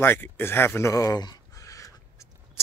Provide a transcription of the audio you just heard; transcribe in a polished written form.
Like is having to.